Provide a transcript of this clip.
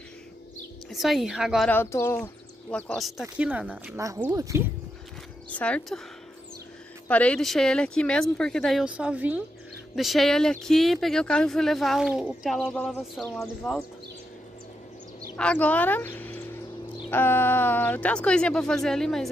Isso aí, agora eu tô... O Lacoste tá aqui na rua, aqui, certo? Parei, deixei ele aqui mesmo, porque daí eu só vim, deixei ele aqui, peguei o carro e fui levar o piá lá da lavação lá de volta. Agora, eu tenho umas coisinhas pra fazer ali, mas